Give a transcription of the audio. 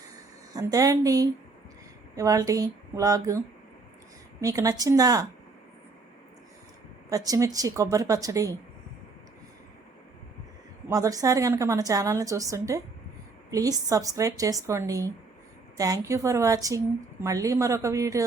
అంతే అండి ఇవాళ వ్లాగ్. మీకు నచ్చిందా పచ్చిమిర్చి కొబ్బరి పచ్చడి? మొదటిసారి కనుక మన ఛానల్ని చూస్తుంటే ప్లీజ్ సబ్స్క్రైబ్ చేసుకోండి. Thank you for watching. మళ్ళీ మరొక వీడియో.